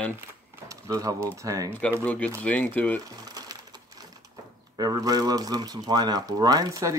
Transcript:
It does have a little tang. It's got a real good zing to it. Everybody loves them some pineapple. Ryan said